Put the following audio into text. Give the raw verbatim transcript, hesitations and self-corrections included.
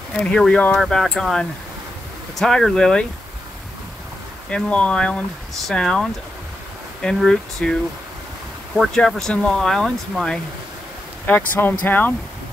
And here we are back on the Tigerlily in Long Island Sound, en route to Port Jefferson, Long Island, my ex-hometown.